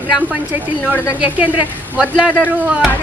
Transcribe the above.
ಗ್ರಾಮ ಪಂಚಾಯತಿಲಿ ನೋಡ್ದಂಗೆ, ಯಾಕೆಂದರೆ ಮೊದಲಾದರೂ.